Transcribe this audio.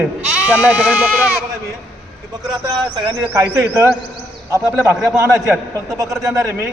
त्यांना या ठिकाणी बकरं आणलं बघा मी. ते बकरं आता सगळ्यांनी खायचं इथं. आपापल्या भाकऱ्या पण आणायच्या आहेत. फक्त बकरं देणार आहे मी.